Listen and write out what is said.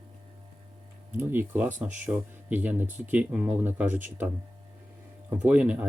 Ну і класно, що є не тільки, умовно кажучи, там воїни, а